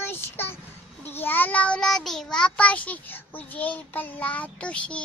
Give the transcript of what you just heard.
नमस्कार. दिया लावला देवापाशी, उजेड पडला तुशी.